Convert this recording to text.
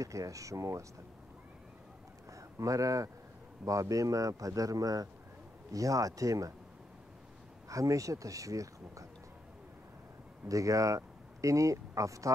از شمو است. مرا بابه ما، پدر ما یا آته ما همیشه تشویق مکد. دیگه اینی 70.